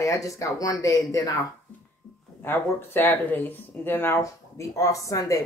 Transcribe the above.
I just got one day and then I work Saturdays and then I'll be off Sunday.